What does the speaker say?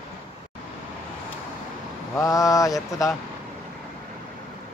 와, 예쁘다.